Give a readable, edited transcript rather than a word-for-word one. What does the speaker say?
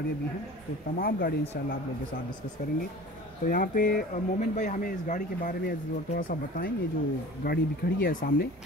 भी हैं, तो तमाम गाड़ी इंशाल्लाह आप लोगों के साथ डिस्कस करेंगे। तो यहाँ पे मोमिन भाई हमें इस गाड़ी के बारे में थोड़ा सा बताएं, ये जो गाड़ी भी खड़ी है सामने।